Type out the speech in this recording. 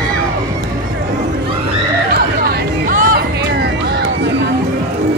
Oh, hair. Oh my gosh.